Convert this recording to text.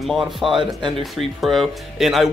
Modified Ender 3 Pro, and I